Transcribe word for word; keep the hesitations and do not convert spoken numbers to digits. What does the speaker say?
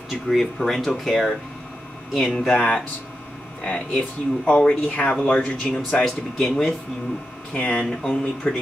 Degree of parental care in that uh, if you already have a larger genome size to begin with, you can only produce